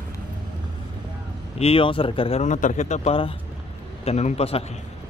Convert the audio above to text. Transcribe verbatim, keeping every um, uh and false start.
Y vamos a recargar una tarjeta para tener un pasaje.